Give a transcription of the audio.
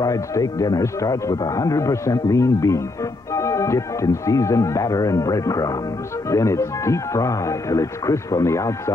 Fried steak dinner starts with 100% lean beef, dipped in seasoned batter and breadcrumbs. Then it's deep fried till it's crisp on the outside.